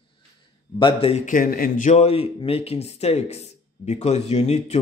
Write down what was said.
But they can enjoy making steaks because you need to